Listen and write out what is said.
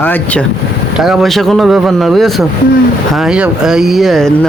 আচ্ছা, টাকা পয়সা কোনো ব্যাপার না, বুঝেছো? হ্যাঁ, হিসাব ইয়ে।